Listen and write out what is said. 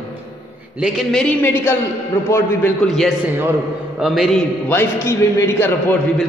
लेकिन मेरी medical report भी बिल्कुल येस है और मेरी वाइफ की भी मेडिकल रिपोर्ट भी।